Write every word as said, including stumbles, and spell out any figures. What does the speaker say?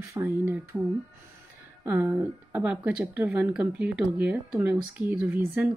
Fine at home. अब आपका chapter one complete हो गया है, तो मैं उसकी रिवीजन।